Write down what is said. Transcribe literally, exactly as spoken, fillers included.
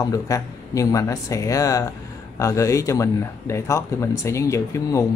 Không được ha, nhưng mà nó sẽ uh, gợi ý cho mình. Để thoát thì mình sẽ nhấn giữ phím nguồn.